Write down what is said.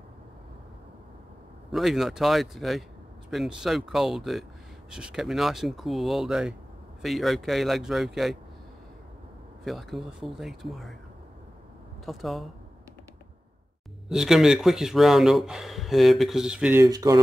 I'm not even that tired today. It's been so cold that it's just kept me nice and cool all day. Feet are okay, legs are okay. Feel like another full day tomorrow. Ta-ta. This is going to be the quickest roundup because this video's gone